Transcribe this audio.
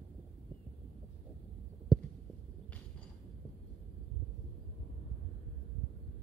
(no speech)